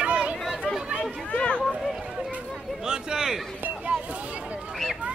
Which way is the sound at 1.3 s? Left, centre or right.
Left.